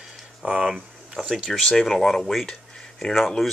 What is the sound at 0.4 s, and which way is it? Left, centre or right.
Speech, right.